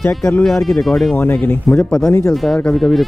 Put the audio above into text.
Check कर लूँ यार कि रिकॉर्डिंग ऑन है कि नहीं, मुझे पता नहीं चलता यार कभी कभी।